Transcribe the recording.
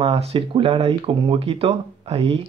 Circular ahí, como un huequito, ahí.